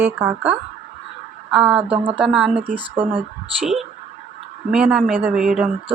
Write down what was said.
కాక ఆ దొంగతనాన్ని తీసుకొని వచ్చి మీనా మీద వేయడంతో.